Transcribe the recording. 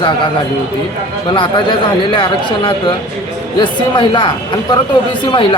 जागा झाली होती, पण आता ज्या झालेल्या आरक्षणात SC महिला आणि परत OBC महिला.